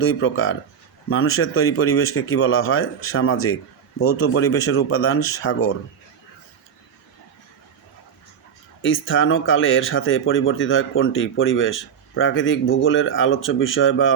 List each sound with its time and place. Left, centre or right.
0.0 s speech: left
8.8 s speech: left